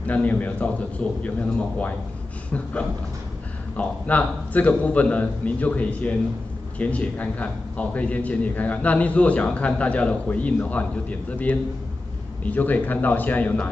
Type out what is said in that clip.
那你有没有照着做？有没有那么乖？好，那这个部分呢，您就可以先填写看看，好，可以先填写看看。那你如果想要看大家的回应的话，你就点这边，你就可以看到现在有哪。